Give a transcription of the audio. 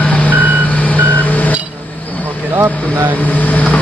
And then you can hook it up, and then